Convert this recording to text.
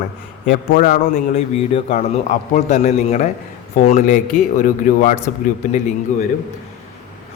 എപ്പോഴാണോ നിങ്ങൾ ഈ വീഡിയോ കാണുന്നു, അപ്പോൾ തന്നെ നിങ്ങളുടെ ഫോണിലേക്ക് ഒരു വാട്സപ്പ് ഗ്രൂപ്പിന്റെ ലിങ്ക് വരും.